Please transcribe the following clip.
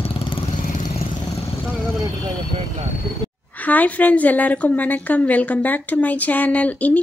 Hi friends, எல்லாருக்கும் வணக்கம். Welcome back to my channel.